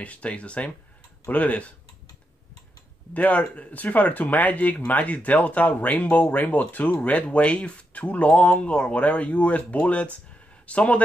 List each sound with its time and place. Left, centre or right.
0.0 s speech: left
3.1 s speech: left